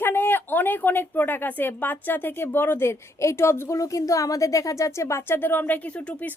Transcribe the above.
এখানে অনেক অনেক প্রোডাক্ট আছে, বাচ্চা থেকে বড়দের। এই টপসগুলো কিন্তু আমাদের দেখা যাচ্ছে বাচ্চাদেরও আমরা কিছু টু পিস।